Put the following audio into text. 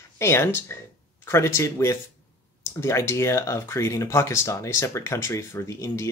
And credited with the idea of creating a Pakistan, a separate country for the